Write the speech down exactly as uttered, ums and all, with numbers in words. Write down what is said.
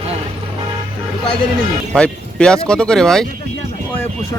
ভাই, পেঁয়াজ কত করে ভাই?